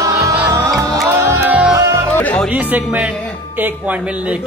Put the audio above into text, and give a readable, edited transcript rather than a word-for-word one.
और ये segment 1 point मिलने।